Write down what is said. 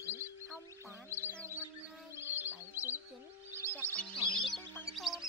08 252 799 gặp anh Thuận để tư vấn thêm.